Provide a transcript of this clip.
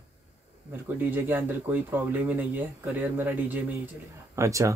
मेरे को डीजे के अंदर कोई प्रॉब्लम ही नहीं है, करियर मेरा डीजे में ही चलेगा। अच्छा।